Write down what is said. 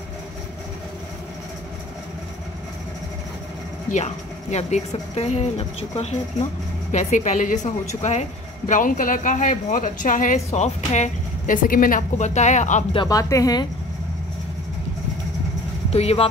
ये आप देख सकते हैं लग चुका है अपना, वैसे ही पहले जैसा हो चुका है। ब्राउन कलर का है, बहुत अच्छा है, सॉफ्ट है। जैसे कि मैंने आपको बताया, आप दबाते हैं तो ये वापस।